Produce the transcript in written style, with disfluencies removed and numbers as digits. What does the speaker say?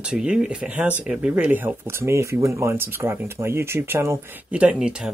To you. If it has, it would be really helpful to me if you wouldn't mind subscribing to my YouTube channel. You don't need to have